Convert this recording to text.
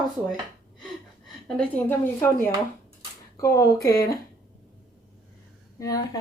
าวสวย อันที่จริงถ้ามีข้าวเหนียว ก็โอเคนะ นี่นะคะ